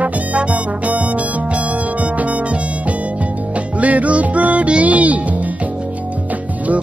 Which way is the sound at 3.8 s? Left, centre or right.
Right.